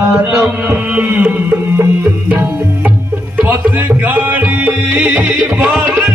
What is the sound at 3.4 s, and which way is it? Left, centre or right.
Music, right.